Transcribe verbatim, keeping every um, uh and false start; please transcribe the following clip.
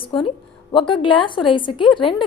ఒక గ్లాసు రైస్కి రెండు.